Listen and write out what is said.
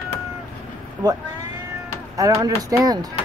What? I don't understand.